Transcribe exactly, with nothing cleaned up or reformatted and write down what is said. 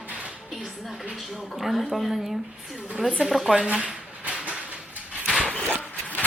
І в знак вічного Я, напевно, ні. Але це прикольно.